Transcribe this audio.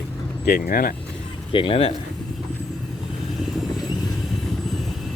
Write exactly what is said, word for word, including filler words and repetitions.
เก่งนั่นแหละเก่งแล้วเนี่ย